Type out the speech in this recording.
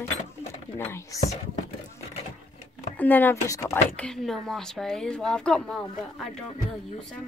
Nice. And then I've just got like no more sprays. Well, I've got more, but I don't really use them.